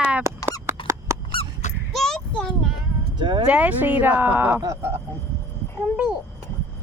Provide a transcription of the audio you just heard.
Jai Shriram.